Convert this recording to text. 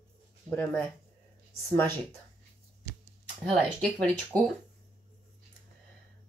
Budeme smažit. Hele, ještě chviličku.